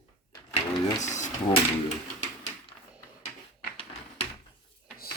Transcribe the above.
Але я спробую.